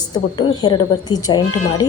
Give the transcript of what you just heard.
ಬಿಟ್ಟು ಎರಡು ಬರ್ತಿ ಜಾಯಿಂಟ್ ಮಾಡಿ.